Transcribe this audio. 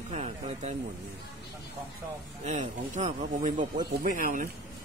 ข้าก็เลยใจหมดไง มันของชอบ เออของชอบเขาผมเห็นบอกว่าผมไม่เอานะ